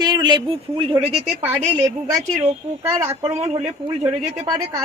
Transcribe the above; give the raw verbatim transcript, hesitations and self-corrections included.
লেবু ফুল ঝরে যেতে পারে। লেবু গাছে রোগ পোকার আক্রমণ হলে ফুল ঝরে যেতে পারে।